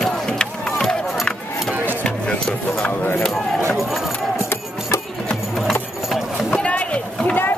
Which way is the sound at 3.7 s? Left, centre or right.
Centre.